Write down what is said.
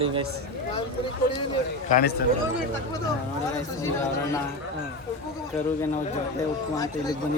ಕಾಣಿಸ್ತದೆ. ನೋಡಿ guys, ಈಗ ಅವರಣ್ಣ ಕರುಗೆ ನಾವು ಜೊತೆ ಉಟ್ಕೊ ಅಂತ ಇಲ್ಲಿಗೆ ಬಂದಿದ್ದೀವಿ.